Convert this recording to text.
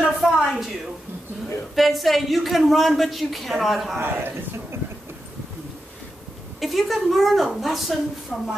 To find you. They say you can run, but you cannot hide. If you could learn a lesson from my